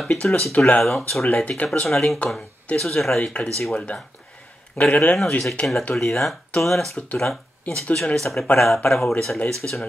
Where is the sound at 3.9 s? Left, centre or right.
Left.